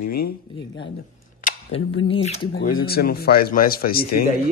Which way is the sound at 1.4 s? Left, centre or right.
Left.